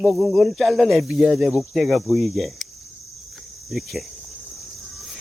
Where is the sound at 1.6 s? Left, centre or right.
Centre.